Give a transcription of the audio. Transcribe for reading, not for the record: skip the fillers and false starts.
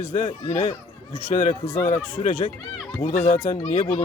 De yine güçlenerek, hızlanarak sürecek. Burada zaten niye bulun?